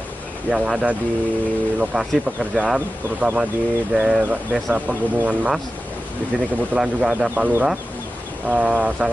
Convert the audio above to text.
Yang ada di lokasi pekerjaan, terutama di daerah Desa Pegunungan Mas. Di sini kebetulan juga ada Pak Lurah.